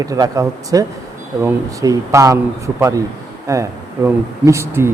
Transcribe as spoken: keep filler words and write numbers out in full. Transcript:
রাখা হচ্ছে এবং সেই পান সুপারি, হ্যাঁ, এবং মিষ্টি।